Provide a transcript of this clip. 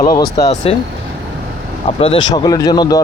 অবস্থা আছে। আপনাদের সকলের জন্য দোয়া।